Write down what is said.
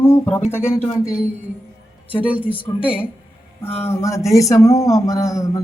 ప్రభుత్వం తగినటువంటి చర్యలు తీసుకుంటే మన దేశము మన.